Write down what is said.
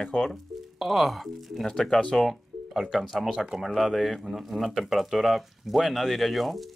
Mejor. En este caso alcanzamos a comerla de una temperatura buena, diría yo.